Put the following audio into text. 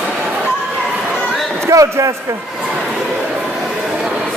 Let's go, Jessica.